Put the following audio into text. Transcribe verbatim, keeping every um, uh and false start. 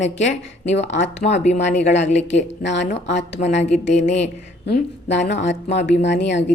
ನೀವು ಆತ್ಮ ಅಭಿಮಾನಿಗಳಾಗಲಿಕ್ಕೆ. ನಾನು ಆತ್ಮನಾಗಿದ್ದೇನೆ, ನಾನು ಆತ್ಮಾಭಿಮಾನಿಯಾಗಿದ್ದೇನೆ.